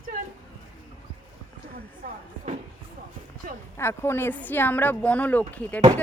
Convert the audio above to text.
এখন এসছি আমরা বনলক্ষ্মীতে, ঠিক।